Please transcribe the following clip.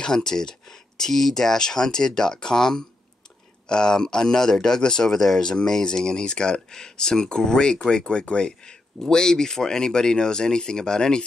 Hunted, t-hunted.com. Another, Douglas over there is amazing, and he's got some great, great, great, great, way before anybody knows anything about anything.